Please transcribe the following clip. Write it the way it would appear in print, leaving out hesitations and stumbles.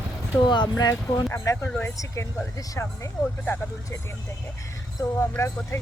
তো আমরা এখন রয়েছি কেন কলেজের সামনে। ও একটু টাকা তুলছে এটিএম থেকে। তো আমরা কোথায়?